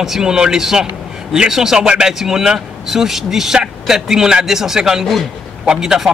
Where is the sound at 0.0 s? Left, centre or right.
Centre.